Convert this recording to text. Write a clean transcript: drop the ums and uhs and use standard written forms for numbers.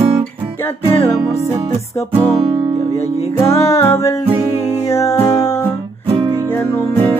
que aquel amor se te escapó, que había llegado el día, que ya no me